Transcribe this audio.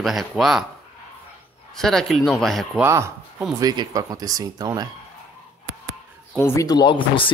Vai recuar? Será que ele não vai recuar? Vamos ver o que é que vai acontecer então, né? Convido logo você.